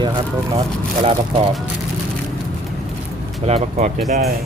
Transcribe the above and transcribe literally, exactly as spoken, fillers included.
ดียวครับลูกน็อตเวลาประกอบ เวลาประกอบจะได้